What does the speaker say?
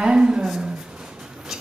Même.